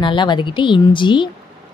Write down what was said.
நல்லா வதக்கிட்டு இஞ்சி,